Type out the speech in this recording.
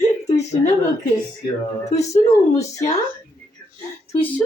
Turşuna bakın. Pis ya. Turşun olmuş ya. Turşu.